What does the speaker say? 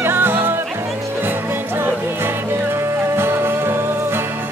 Your blue Kentucky girl.